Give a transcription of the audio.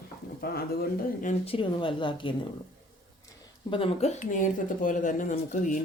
അപ്പോൾ അതുകൊണ്ട് ഞാൻ ഇച്ചിരി ഒന്ന് വലുതാക്കിയെന്നേ ഉള്ളൂ. അപ്പോൾ നമുക്ക് നേരത്തെ പോലെ തന്നെ നമുക്ക് വീണ്ടും.